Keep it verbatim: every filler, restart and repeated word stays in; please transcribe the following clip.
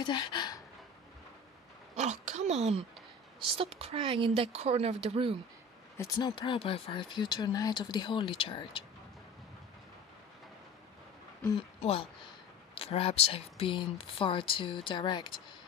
Oh, come on. Stop crying in that corner of the room. It's not proper for a future knight of the Holy Church. Mm, well, perhaps I've been far too direct.